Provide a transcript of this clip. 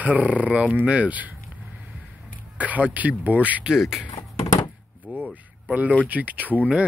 Թռաններ, քաքի բոշկեք, որ պլոճիկ չունեն։